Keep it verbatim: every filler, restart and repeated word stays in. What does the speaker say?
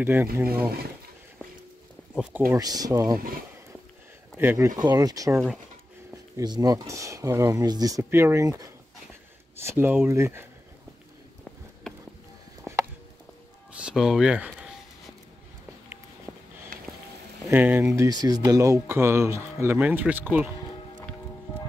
Then, you know, of course, uh, agriculture is not um, is disappearing slowly. So yeah, and this is the local elementary school.